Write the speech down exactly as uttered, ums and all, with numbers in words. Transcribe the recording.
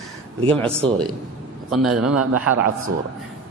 القمع الصوري قلنا ما ما حار على الصورة.